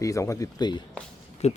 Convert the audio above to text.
ปี 2014 ขึ้น